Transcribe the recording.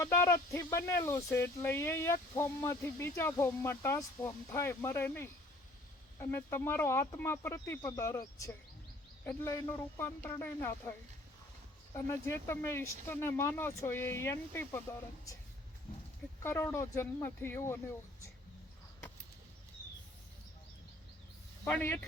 પદાર્થથી બનેલું છે, એટલે એ એક ફોર્મમાંથી બીજા ફોર્મમાં ટ્રાન્સફોર્મ થાય, મરે નહીં. અને તમારો આત્મા પ્રતિપદાર્થ છે, એટલે એનું રૂપાંતરણ ના થાય. અને જે તમે ઈષ્ટને માનો છો એ એન્ટી પદાર્થ છે, એ કરોડો જન્મથી એવો ને એવો છે. પણ.